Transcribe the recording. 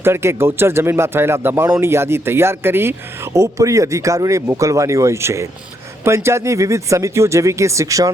કે ગૌચર જમીનમાં થયેલા દબાણોની યાદી તૈયાર કરી ઉપરી અધિકારીઓને મોકલવાની હોય છે. પંચાયતની વિવિધ સમિતિઓ જેવી કે શિક્ષણ.